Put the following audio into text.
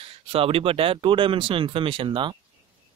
So அப்படிப்பட்ட two dimensional information தான்.